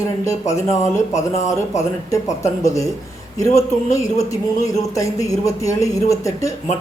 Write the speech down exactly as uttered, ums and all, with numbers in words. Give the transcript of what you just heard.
பன்னிரெண்டு, பதினாலு, பதினாறு, பதினெட்டு, பத்தொன்பது, இருபத்தொன்று, இருபத்தி மூணு, இருபத்தைந்து, இருபத்தி ஏழு, இருபத்தெட்டு.